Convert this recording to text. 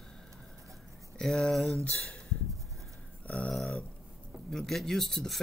And you'll get used to the